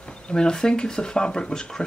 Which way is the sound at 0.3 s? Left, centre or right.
Centre.